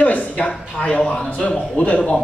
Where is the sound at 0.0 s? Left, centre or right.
Left.